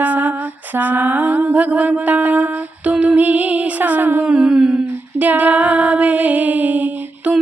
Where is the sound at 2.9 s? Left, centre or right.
Right.